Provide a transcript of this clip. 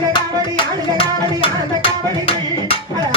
காவடி ஆடுக காவடி ஆனந்த காவடிகள்.